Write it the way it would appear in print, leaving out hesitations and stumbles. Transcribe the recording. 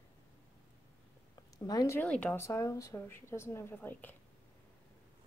Mine's really docile, so she doesn't ever like.